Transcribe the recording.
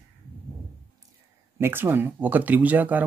next one, ఒక త్రిభుజాకార